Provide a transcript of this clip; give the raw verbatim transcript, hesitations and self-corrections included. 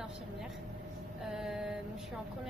Infirmière. Euh, donc je suis en première.